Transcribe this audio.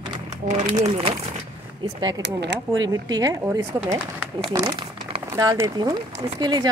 और ये मेरे इस पैकेट में मेरा पूरी मिट्टी है और इसको मैं इसी में डाल देती हूँ। इसके लिए।